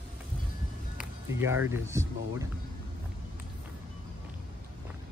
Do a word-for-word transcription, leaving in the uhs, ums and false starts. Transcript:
The yard is mowed.